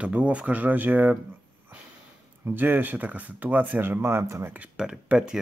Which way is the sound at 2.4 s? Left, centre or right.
Right.